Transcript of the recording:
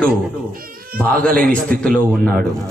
బాగలేని స్థితిలో ఉన్నాడు.